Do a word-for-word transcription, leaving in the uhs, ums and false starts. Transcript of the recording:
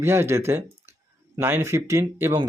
Previous ডেতে nine fifteen এবং।